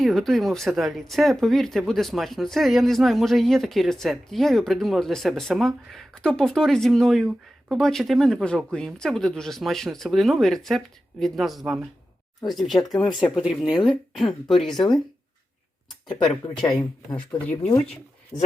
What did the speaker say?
І готуємо все далі. Це, повірте, буде смачно. Це, я не знаю, може, є такий рецепт. Я його придумала для себе сама. Хто повторить зі мною, побачите, ми не пожалкуємо. Це буде дуже смачно. Це буде новий рецепт від нас з вами. Ось, дівчатка, ми все подрібнили, порізали. Тепер включаємо наш подрібнювач.